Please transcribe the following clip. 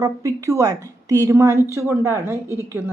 ഉറപ്പിക്കുവാൻ തീരുമാനിച്ചുകൊണ്ടാണ് ഇരിക്കുന്നത്.